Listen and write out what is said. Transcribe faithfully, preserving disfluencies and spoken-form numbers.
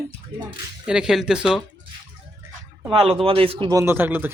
এনে খেলতেছো, ভালো। তোমাদের স্কুল বন্ধ থাকলে তো।